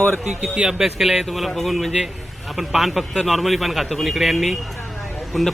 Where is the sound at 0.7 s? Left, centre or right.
Centre.